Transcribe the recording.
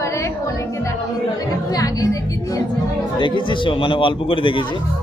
দেখেছিস? মানে অল্প করে দেখেছি।